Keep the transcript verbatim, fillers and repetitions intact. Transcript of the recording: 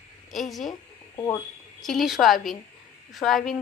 এই যে ওর chilli soybean, soybean.